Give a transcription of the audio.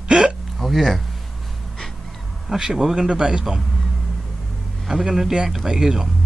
Oh yeah. Oh shit, what are we going to do about his bomb? How are we going to deactivate his one?